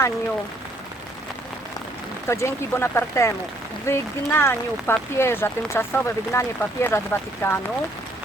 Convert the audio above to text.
To dzięki Bonapartemu, wygnaniu papieża, tymczasowe wygnanie papieża z Watykanu.